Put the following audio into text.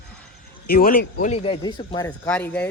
એ ઓલી ઓલી ગાય જઈશું મારે કારી ગાય.